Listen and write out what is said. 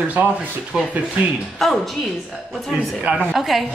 Office at 12:15. Oh, geez. What time is it? I don't. Okay.